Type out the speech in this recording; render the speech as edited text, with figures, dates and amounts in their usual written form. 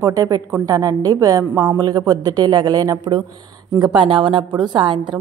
పూటే పెట్టుకుంటానండి. మామూలుగా పొద్దుటే లెగలేనప్పుడు, ఇంకా పని అవనప్పుడు సాయంత్రం.